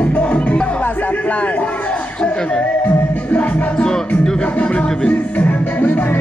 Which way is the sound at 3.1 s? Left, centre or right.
Left.